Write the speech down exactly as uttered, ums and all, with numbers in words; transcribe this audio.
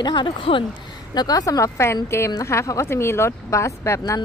นะคะทุกคน แล้วก็สำหรับแฟนเกมนะคะ เขาก็จะมีรถบัสแบบนั้น